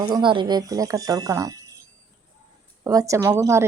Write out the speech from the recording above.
കറിവേപ്പിലൊക്കെ ഇട്ട് കൊടുക്കണം. പച്ചമുളകും കറി.